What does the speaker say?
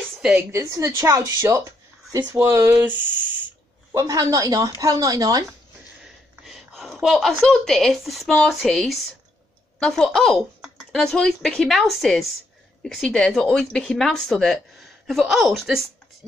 This thing, this is from the charity shop. This was £1.99, £1.99. Well, I saw this, the Smarties, and I thought, oh, and I saw these Mickey Mouses. You can see there, there's always Mickey Mouse on it. I thought, oh, this.